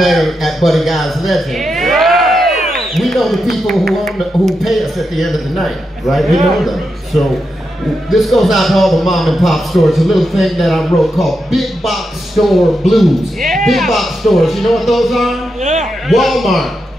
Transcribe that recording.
At Buddy Guy's Legend. Yeah. We know the people who pay us at the end of the night, right? We know them. So this goes out to all the mom and pop stores. A little thing that I wrote called Big Box Store Blues. Yeah. Big box stores, you know what those are? Yeah. Walmart.